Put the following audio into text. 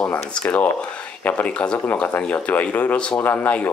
なんですけど、やっぱり家族の方によってはいろいろ相談内容。